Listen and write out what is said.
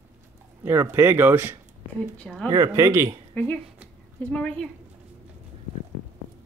You're a pig, Osh. Good job. You're a piggy. Right here. There's more right here.